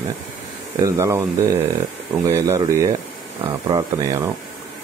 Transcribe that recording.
இருந்தாலும் வந்து உங்கள் எல்லாருடைய பிரார்த்தனையாலும்.